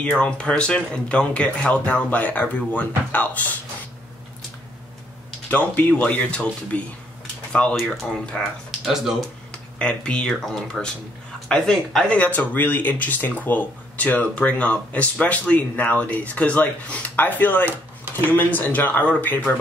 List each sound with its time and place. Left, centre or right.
0.0 s speech: centre
5.5 s speech: centre
8.3 s speech: centre
9.5 s speech: centre
12.1 s speech: centre